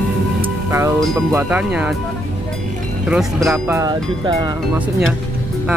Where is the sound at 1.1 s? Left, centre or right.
Centre.